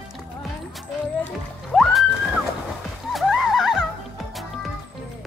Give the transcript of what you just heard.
One, two, ready?